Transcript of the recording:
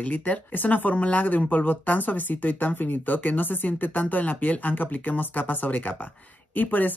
Glitter. Es una fórmula de un polvo tan suavecito y tan finito que no se siente tanto en la piel aunque apliquemos capa sobre capa. Y por eso